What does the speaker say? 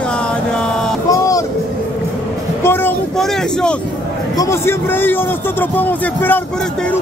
Gana. Por favor, por ellos. Como siempre digo, nosotros podemos esperar por este grupo.